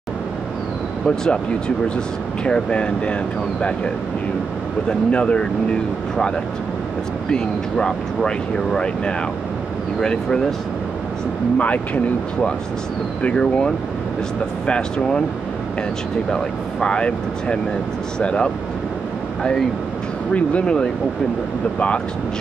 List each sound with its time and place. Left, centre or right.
1.0 s speech: centre
2.4 s speech: left
4.8 s speech: left
11.5 s speech: left
13.2 s speech: centre
16.8 s speech: centre
20.3 s speech: left